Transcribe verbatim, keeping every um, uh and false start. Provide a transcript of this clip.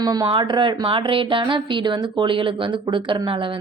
நம்ம மாட்ரே மாட்ரேட்டான ஃபீடு வந்து கோழிகளுக்கு வந்து கொடுக்கறனால.